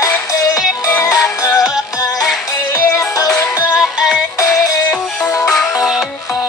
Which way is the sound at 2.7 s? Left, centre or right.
Left.